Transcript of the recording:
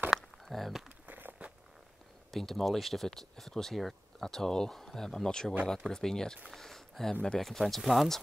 Been demolished if it was here at all. I'm not sure where that would have been yet. Maybe I can find some plans.